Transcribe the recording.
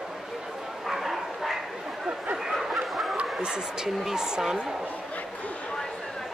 This is Tinby's son.